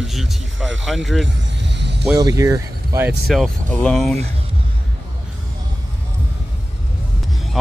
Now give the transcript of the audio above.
GT500 way over here by itself alone.